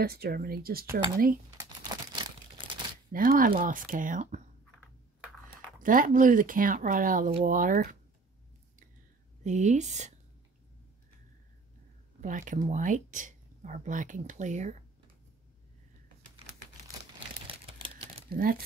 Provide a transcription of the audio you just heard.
West Germany, just Germany. Now I lost count. That blew the count right out of the water. These, black and white, or black and clear. And that's